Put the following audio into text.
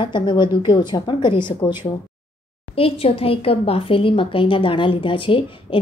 તમે વધુ કે ઓછા પણ કરી શકો છો. 1/4 કપ બાફેલી મકાઈના દાણા લીધા છે.